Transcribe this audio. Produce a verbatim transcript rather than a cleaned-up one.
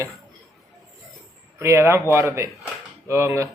இப்படியே தான் போகிறது. ஓங்க.